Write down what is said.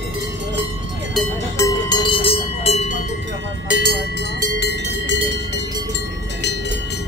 Érdekes, hogy magukra vannak hagyva, és nincs nekik kitételiség.